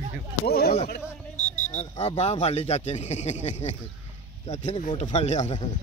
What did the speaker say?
آہ بانہہ پھڑ لئی چاچے نے، چاچے نے گٹ پھڑ لیا۔